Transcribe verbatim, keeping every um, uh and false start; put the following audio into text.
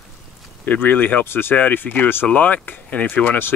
It really helps us out if you give us a like, and if you want to see